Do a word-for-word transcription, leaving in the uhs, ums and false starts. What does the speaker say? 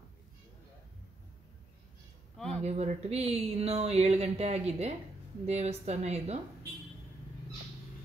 ಹಾಗೆ ಹೊರಟ್ವಿ. ಇನ್ನು ಏಳು ಗಂಟೆ ಆಗಿದೆ. ದೇವಸ್ಥಾನ ಇದು.